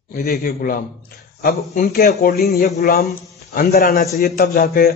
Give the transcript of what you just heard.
ये देखिए गुलाम, अब उनके अकॉर्डिंग ये गुलाम अंदर आना चाहिए तब जाके।